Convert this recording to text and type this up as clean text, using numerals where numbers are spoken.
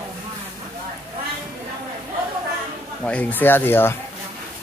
Ngoại hình xe thì